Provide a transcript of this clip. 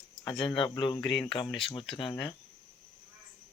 Ajanta blue green combination கொடுத்துருக்காங்க.